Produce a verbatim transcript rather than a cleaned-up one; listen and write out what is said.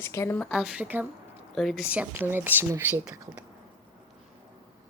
Kendime Afrika örgüsü yaptım ve dişime bir şey takıldı.